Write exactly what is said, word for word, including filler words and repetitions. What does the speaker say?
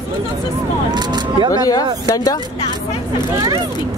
Yeah, ma'am, center.